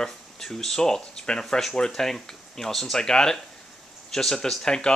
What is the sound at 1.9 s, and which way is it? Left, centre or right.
Speech, centre.